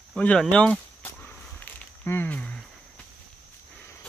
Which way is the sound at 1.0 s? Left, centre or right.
Left.